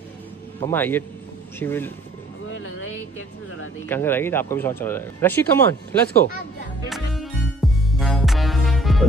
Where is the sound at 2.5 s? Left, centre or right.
Left.